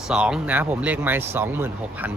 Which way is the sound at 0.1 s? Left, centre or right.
Centre.